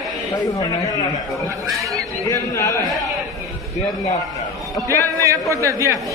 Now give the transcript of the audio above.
13 ને 71 થયા.